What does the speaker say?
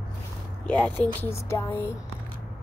Yeah, I think he's dying.